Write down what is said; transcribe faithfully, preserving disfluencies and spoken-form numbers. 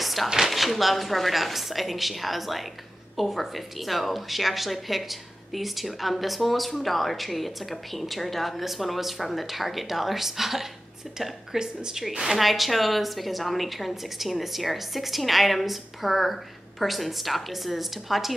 Stuff. She loves rubber ducks. I think she has like over fifty. So she actually picked these two. Um, this one was from Dollar Tree. It's like a painter duck. This one was from the Target Dollar Spot. It's a duck Christmas tree. And I chose, because Dominique turned sixteen this year, sixteen items per person stock. This is Tapati.